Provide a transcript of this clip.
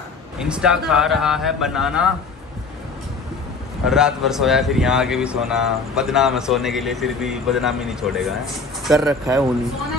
Insta खा रहा है बनाना और रात भर सोया, फिर यहाँ आके भी सोना। बदनाम है सोने के लिए, फिर भी बदनामी नहीं छोड़ेगा, है? कर रखा है उन्हीं।